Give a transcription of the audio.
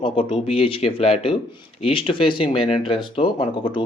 ఒక 2 BHK flat, east facing main ఎంట్రన్స్తో మనకు ఒక 2.